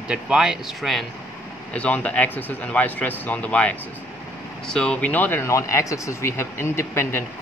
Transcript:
That Y strain is on the x-axis and Y stress is on the y-axis. So we know that on x-axis we have independent